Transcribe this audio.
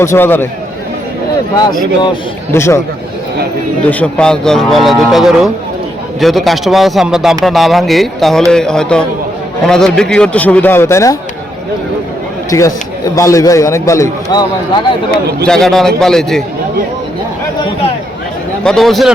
বলছে বাজারে? 200, 205 10 বলে দুইটা গরু। যেহেতু কাস্টমার আছে, আমরা দামটা না ভাঙি, তাহলে হয়তো ওনাদের বিক্রি করতে সুবিধা হবে, তাই না? ঠিক আছে, ভালোই ভাই, অনেক ভালোই, জায়গাটা অনেক ভালোই। জি, কত বলছিলেন?